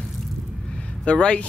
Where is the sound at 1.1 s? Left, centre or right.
Left.